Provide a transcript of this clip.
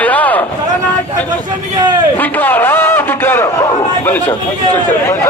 ಧಿಕ್ಕಾರ, ಧಿಕ್ಕಾರ. ಬನ್ನಿ ಸರ್.